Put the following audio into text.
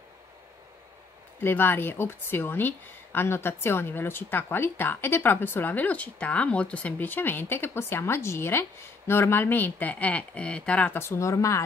Le varie opzioni, annotazioni, velocità, qualità, ed è proprio sulla velocità, molto semplicemente, che possiamo agire. Normalmente è tarata su normale.